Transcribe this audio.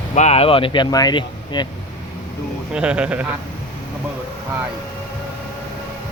บ้าหรือเปล่าเนี่ยเปลี่ยนไม้ดิเนี่ย ดู อัดระเบิดคาย